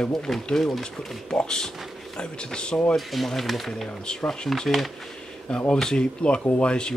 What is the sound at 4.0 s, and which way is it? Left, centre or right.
Speech, centre.